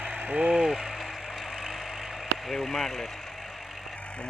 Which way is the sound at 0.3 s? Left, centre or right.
Centre.